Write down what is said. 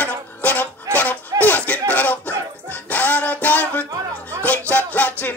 Burn up, burn up, burn up, boy skin burn up. Not a time for gunshot lodging.